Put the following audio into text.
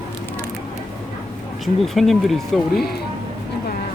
중국 손님들이 있어, 우리?